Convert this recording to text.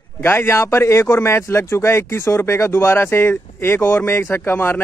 Guys यहाँ पर एक और मैच लग चुका है 2100 रुपए का। दोबारा से एक ओवर में एक छक्का मारना।